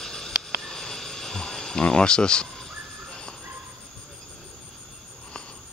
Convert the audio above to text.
All right, watch this.